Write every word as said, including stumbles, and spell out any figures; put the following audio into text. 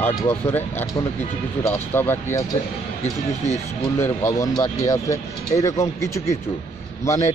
আট বছরে এখনও কিছু কিছু রাস্তা বাকি আছে, কিছু কিছু স্কুলের ভবন বাকি আছে, এইরকম কিছু কিছু মানে।